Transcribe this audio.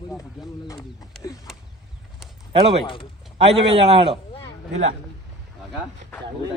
Hello ભાઈ, આવી બે જણા હેડો. દિલા.